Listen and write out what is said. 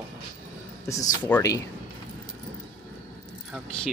This is 40. How cute.